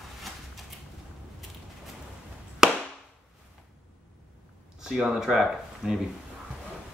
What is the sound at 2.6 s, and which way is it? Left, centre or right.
Chop, centre.